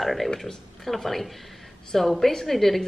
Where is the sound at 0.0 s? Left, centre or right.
Centre.